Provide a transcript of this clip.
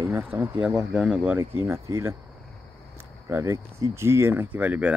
E nós estamos aqui aguardando agora aqui na fila para ver que dia, né, que vai liberar.